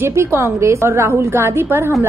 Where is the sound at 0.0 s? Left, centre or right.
Right.